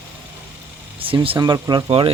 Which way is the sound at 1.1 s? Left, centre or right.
Right.